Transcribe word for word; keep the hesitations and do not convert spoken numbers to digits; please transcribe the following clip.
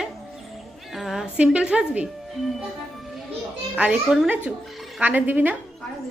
Simple সাজবি আর এ করবি না, চুপ কানে দিবি না?